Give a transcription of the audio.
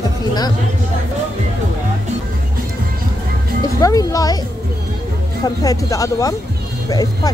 The peanut. It's very light compared to the other one, but it's quite